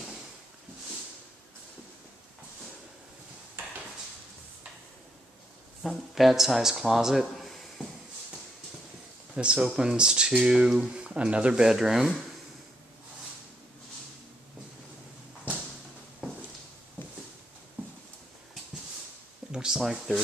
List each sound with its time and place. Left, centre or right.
5.8 s a man's voice: centre
9.3 s speech: centre
11.6 s a man's voice: centre
19.5 s a sound: centre